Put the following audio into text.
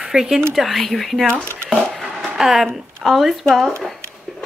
Freaking dying right now. All is well.